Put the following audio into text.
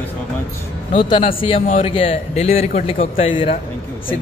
So much. ನೂತನ CM ಅವರಿಗೆ delivery ಕೊಡ್ಲಿಕ್ಕೆ ಹೋಗ್ತಾ ಇದ್ದೀರಾ. Thank you.